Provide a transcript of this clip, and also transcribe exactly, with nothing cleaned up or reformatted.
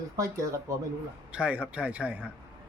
ไม่เจอกับตัวไม่รู้หรอก ใช่ครับใช่ใช่ฮะ